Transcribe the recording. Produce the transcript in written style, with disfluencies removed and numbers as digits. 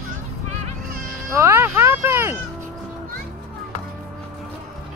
What happened?